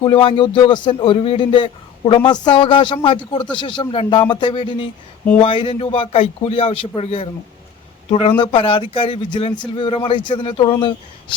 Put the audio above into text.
കൂലി വാങ്ങിയ ഉദ്യോഗസ്ഥൻ ഒരു വീടിന്റെ ഉടമസ്ഥാവകാശം മാറ്റിക്കൊടുത്ത ശേഷം രണ്ടാമത്തെ വീടിന് 3000 രൂപ കൈക്കൂലി ആവശ്യപ്പെടുകയായിരുന്നു. തുടർന്ന് പരാതിക്കാരി വിജിലൻസിൽ വിവരമറിയിച്ചതിനെ തുടർന്ന്.